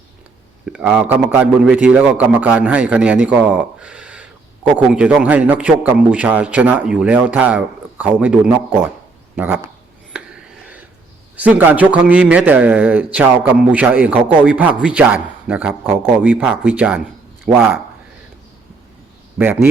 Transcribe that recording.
กรรมการบนเวทีแล้วก็กรรมการให้คะแนนนี่ก็คงจะต้องให้นักชกกัมพูชาชนะอยู่แล้วถ้าเขาไม่โดนน็อกก่อนนะครับ ซึ่งการชกครั้งนี้แม้แต่ชาวกัมพูชาเองเขาก็วิพากษ์วิจารณ์นะครับ เขาก็วิพากษ์วิจารณ์ว่า แบบนี้